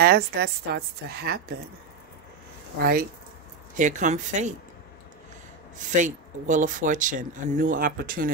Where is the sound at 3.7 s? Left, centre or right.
Right.